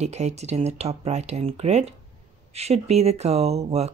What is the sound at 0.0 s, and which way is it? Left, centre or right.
Speech, right.